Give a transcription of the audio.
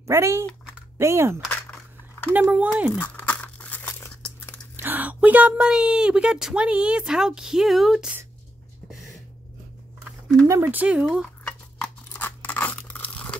Ready? Bam. Number one. We got money. We got 20s. How cute. Number two.